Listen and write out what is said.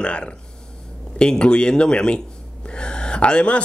Incluyéndome a mí. Además,